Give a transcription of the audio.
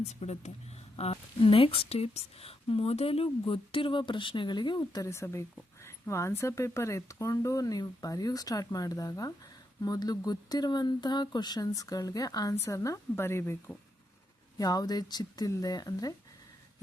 ಅನಿಸ್ಬಿಡುತ್ತೆ. Next tips, ಮೊದಲು ಗೊತ್ತಿರುವ ಪ್ರಶ್ನೆಗಳಿಗೆ ಉತ್ತರಿಸಬೇಕು. ನೀವು ಆನ್ಸರ್ ಪೇಪರ್ ಎತ್ಕೊಂಡು ನೀವು ಬರೆಯೋಕೆ ಸ್ಟಾರ್ಟ್ ಮಾಡಿದಾಗ ಮೊದಲು ಗೊತ್ತಿರುವಂತಹ ಕ್ವಶನ್ಸ್ಗಳಿಗೆ ಆನ್ಸರ್ನ ಬರೀಬೇಕು, ಯಾವುದೇ ಚಿತ್ತಿಲ್ಲದೆ ಅಂದರೆ.